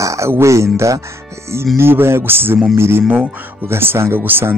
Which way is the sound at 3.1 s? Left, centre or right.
Right.